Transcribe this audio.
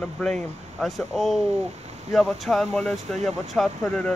Blame and say, oh, you have a child molester, you have a child predator.